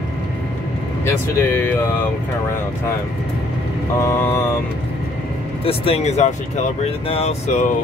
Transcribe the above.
Yesterday, we kind of ran out of time. This thing is actually calibrated now, so